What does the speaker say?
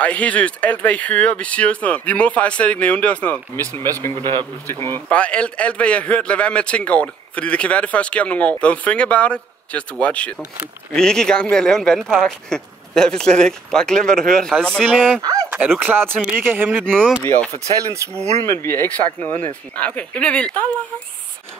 Ej, helt seriøst, alt hvad I hører, vi siger og sådan noget. Vi må faktisk slet ikke nævne det og sådan noget. Vi mister en masse penge på det her, hvis det kommer ud. Bare alt hvad I har hørt, lad være med at tænke over det. Fordi det kan være, det først sker om nogle år. Don't think about it, just watch it. Vi er ikke i gang med at lave en vandpark. Det er vi slet ikke. Bare glem, hvad du hørte. Hej Silje. Er du klar til mega hemmeligt møde? Vi har jo fortalt en smule, men vi har ikke sagt noget næsten. Nej, okay. Det bliver vildt. Dollars.